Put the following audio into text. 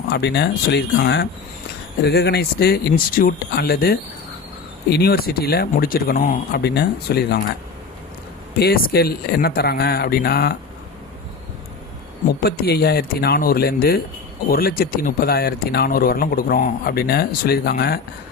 அப்படின்னு சொல்லியிருக்காங்க. Recognised institute அல்லது யூனிவர்சிட்டியில் முடிச்சிருக்கணும் அப்படின்னு சொல்லியிருக்காங்க. பே ஸ்கேல் என்ன தராங்க அப்படின்னா, 35,400லேருந்து 1,30,400 வரலும் கொடுக்குறோம் அப்படின்னு சொல்லியிருக்காங்க.